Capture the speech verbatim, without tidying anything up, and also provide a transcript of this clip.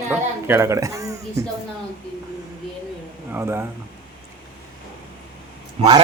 ಕೆಳಗಡೆ. ನಮ್ಗೆ ಇಷ್ಟ, ನಾವು ತಿಂತೀವಿ, ನಿಮ್ಗೆ ಏನು ಹೇಳೋದು. ಹೌದಾ? ಮಾರ.